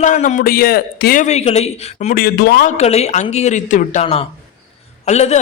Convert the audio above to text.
நம்முடைய தேவைகளை, நம்முடைய துஆக்களை அங்கீகரித்து விட்டானா, அல்லது